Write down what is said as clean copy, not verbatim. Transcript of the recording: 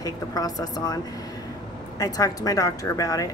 Take the process on. I talked to my doctor about it.